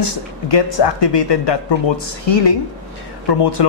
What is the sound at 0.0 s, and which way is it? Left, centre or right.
Speech, left.